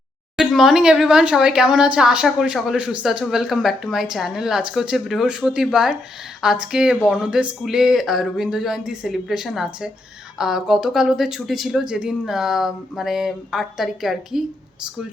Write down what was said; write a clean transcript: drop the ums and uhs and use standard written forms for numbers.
Good morning everyone, সবাই কেমন আছে? আশা করি সকলে সুস্থ আছো। Welcome back to my channel. আজকে হচ্ছে বৃহস্পতিবার। আজকে বর্ণদের স্কুলে রবীন্দ্র জয়ন্তী সেলিব্রেশন আছে। গতকাল ওদের ছুটি ছিল, যেদিন মানে 8 তারিখে আর কি স্কুল।